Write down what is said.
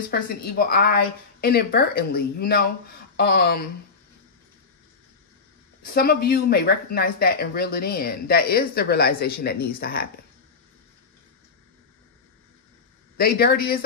This person evil eye inadvertently, you know. Some of you may recognize that and reel it in. That is the realization that needs to happen. They dirty as